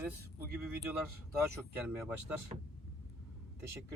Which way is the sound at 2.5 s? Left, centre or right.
Centre.